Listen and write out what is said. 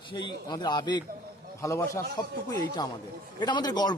সেই আমাদের আবেগ, ভালোবাসা সবটুকুই এইটা আমাদের, এটা আমাদের গর্ব।